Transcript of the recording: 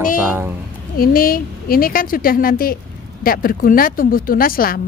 Ini kan sudah nanti tidak berguna, tumbuh tunas lama.